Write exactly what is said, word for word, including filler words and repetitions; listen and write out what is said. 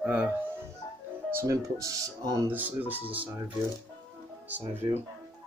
Uh, some inputs on this. This is a side view. Side view.